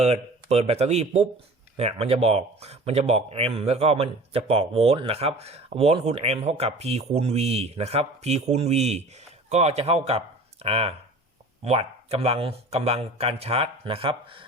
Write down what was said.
ปิดแบตเตอรี่ปุ๊บเนี่ยมันจะบอกแอมป์แล้วก็มันจะบอกโวลต์นะครับโวลต์คูณแอมป์เท่ากับ P คูณ V นะครับ P คูณ V ก็จะเท่ากับ วัตต์กำลังการชาร์จนะครับ